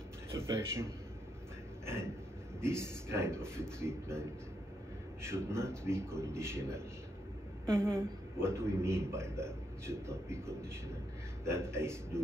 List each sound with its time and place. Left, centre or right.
0.3 s a man's voice: centre
2.6 s a man's voice: centre
7.6 s a woman's voice: centre
8.0 s a man's voice: centre